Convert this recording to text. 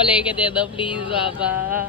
लेके दे दो प्लीज बाबा।